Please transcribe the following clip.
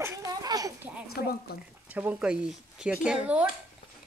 저번 건. 저번 거 기억해? The Lord.